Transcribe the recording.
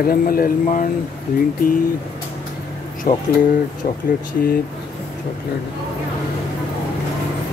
Caramel almond, green tea, chocolate, chocolate chip, chocolate.